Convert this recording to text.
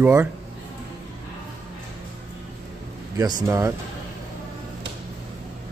You are? Guess not.